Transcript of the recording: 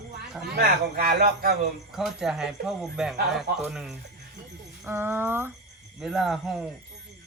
ที่มาของการล็อกครับผม เขาจะให้ power bank มาตัวหนึ่ง อ๋อ เวลาเฮา